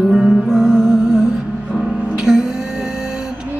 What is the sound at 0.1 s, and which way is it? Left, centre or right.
Music, centre.